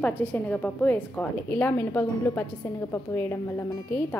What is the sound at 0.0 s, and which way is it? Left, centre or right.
A woman's voice, centre.